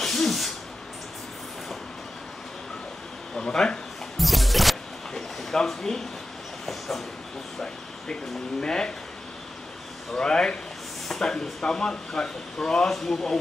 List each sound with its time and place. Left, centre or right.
0.0 s sneeze: centre
3.3 s speech: centre
4.2 s a sound: centre
6.6 s dog: centre
7.6 s speech: centre
10.1 s speech: centre